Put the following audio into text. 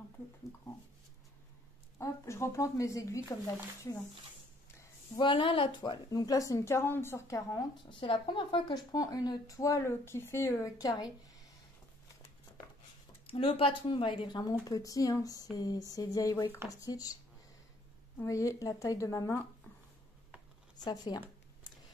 Un peu plus grand. Hop, je replante mes aiguilles comme d'habitude. Voilà la toile. Donc là, c'est une 40 sur 40. C'est la première fois que je prends une toile qui fait carré. Le patron, il est vraiment petit. Hein. C'est DIY cross stitch. Vous voyez la taille de ma main, ça fait un.